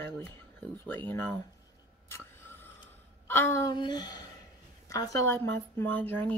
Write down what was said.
Lose weight, you know. I feel like my journey.